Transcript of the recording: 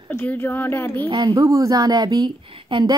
Juju on that beat. And Boo Boo's on that beat. And